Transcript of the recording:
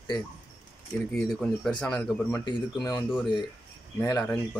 இருக்குது. இது கொஞ்சம் பெருசானதுக்கப்புறமேட்டு இதுக்குமே வந்து ஒரு மேலே அரேஞ்ச்.